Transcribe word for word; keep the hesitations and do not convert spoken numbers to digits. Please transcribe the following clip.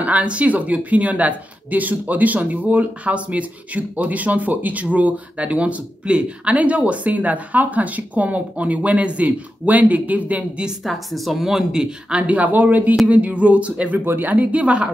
And she's of the opinion that they should audition, the whole housemates should audition for each role that they want to play. And Angel was saying that how can she come up on a Wednesday when they gave them these tasks on Monday and they have already given the role to everybody, and they gave her her